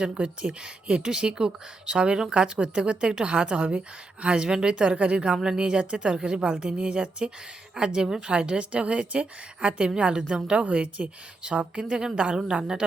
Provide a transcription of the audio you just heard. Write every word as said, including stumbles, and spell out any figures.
করছে, একটু শিখুক, সব এরকম কাজ করতে করতে একটু হাত হবে। হাজব্যান্ড ওই তরকারির গামলা নিয়ে যাচ্ছে, তরকারির বালতি নিয়ে যাচ্ছে। আর যেমনি ফ্রাইড রাইসটা হয়েছে আর তেমনি আলুর দমটাও হয়েছে, সব কিন্তু এখানে দারুণ রান্নাটা।